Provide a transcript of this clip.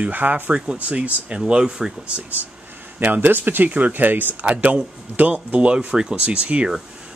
High frequencies and low frequencies. Now in this particular case, I don't dump the low frequencies here.